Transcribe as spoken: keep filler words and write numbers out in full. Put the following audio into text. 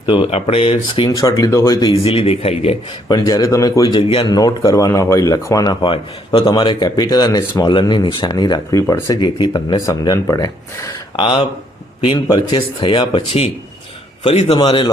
તો આપણે સ્ક્રીનશોટ લીધો હોય તો ઇઝીલી દેખાઈ જાય, પણ જ્યારે તમે કોઈ જગ્યા નોટ કરવાના હોય, લખવાના હોય, તો તમારે કેપિટલ અને સ્મોલરની નિશાની રાખવી પડશે, જેથી તમને સમજણ પડે. આ પિન પરચેસ થયા પછી ફરી તમારે.